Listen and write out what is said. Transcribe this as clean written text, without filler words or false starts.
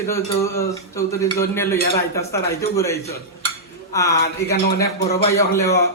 চৌধুরী জন্য লইয়া রাইত আস্তা রাইতেও ঘুরাইছইন। আর ইখানো অনেক বড় ভাই অকলেও।